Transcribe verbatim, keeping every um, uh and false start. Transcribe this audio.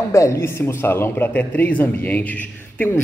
É um belíssimo salão para até três ambientes, tem um